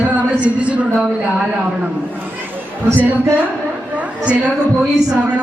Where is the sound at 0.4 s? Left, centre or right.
Right.